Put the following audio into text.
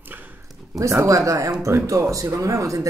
Intanto, Questo, guarda, è un prego. punto secondo me molto interessante.